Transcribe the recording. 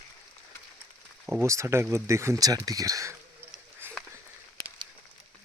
অবস্থাটা একবার দেখুন চারদিকের।